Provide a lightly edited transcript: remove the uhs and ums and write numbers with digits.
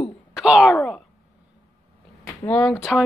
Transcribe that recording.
Kara! Long time.